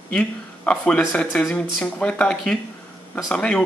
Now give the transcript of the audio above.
E a folha 725 vai estar aqui nessa meiuca.